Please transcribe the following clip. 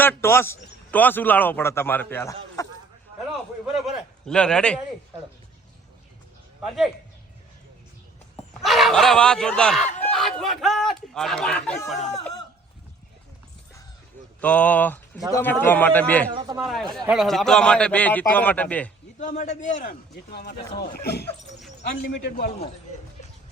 Toss toss ઉલાળવો પડે તમારે પેલા. લે, રેડી. અરે વાહ, જોરદાર. 8 વખત પડી ગયું. તો જીતવા માટે બે, જીતવા માટે બે, જીતવા માટે બે. જીતવા માટે 2 રન, જીતવા માટે 100, અનલિમિટેડ બોલમાં.